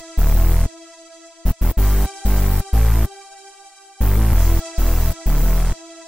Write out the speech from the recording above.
(no speech)